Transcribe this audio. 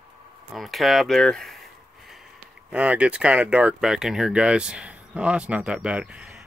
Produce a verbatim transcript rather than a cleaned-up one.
On the cab there. Uh, it gets kind of dark back in here, guys. Oh, that's not that bad.